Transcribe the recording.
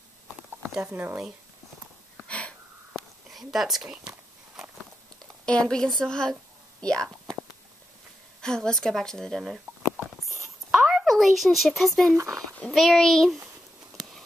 Definitely. That's great. And we can still hug? Yeah. Let's go back to the dinner. Our relationship has been very